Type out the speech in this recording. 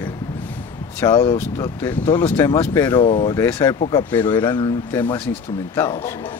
Shadows, todos los temas, pero de esa época, pero eran temas instrumentados.